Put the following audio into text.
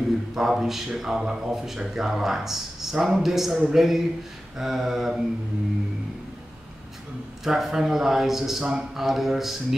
Will publish our official guidelines. Some of these are already finalized, some others.